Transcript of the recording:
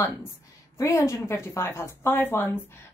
Ones. 355 has 5 ones.